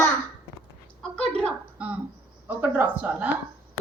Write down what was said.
ఒక డ్రాప్. ఒక డ్రాప్ చాలా.